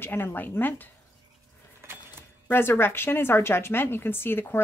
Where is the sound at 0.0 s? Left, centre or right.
Left.